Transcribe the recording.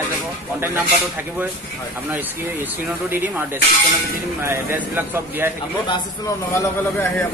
Contact নাম্বাৰটো থাকিবই আপোনাৰ স্ক্ৰীণতো দি দিম আৰু ডেছক্ৰিপশ্যনতো দি দিম, এড্ৰেছবিলাক চব দিয়াই থাকিব। বাছ ষ্টেণ্ডত নমাৰ লগে লগে আহি।